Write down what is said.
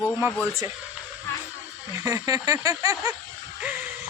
বৌমা বলছে।